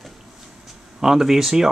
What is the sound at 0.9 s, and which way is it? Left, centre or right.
Speech, centre.